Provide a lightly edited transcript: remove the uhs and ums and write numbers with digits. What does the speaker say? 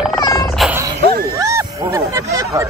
Whoa, sorry.